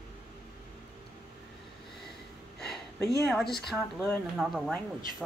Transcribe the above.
But yeah, I just can't learn another language.